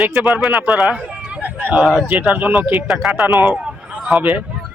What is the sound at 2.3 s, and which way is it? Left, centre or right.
Speech, right.